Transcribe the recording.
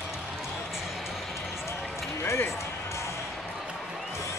You ready?